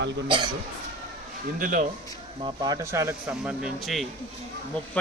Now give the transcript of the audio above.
పాల్గొన్నారు. ఇందులో మా పాఠశాలకు సంబంధించి 30.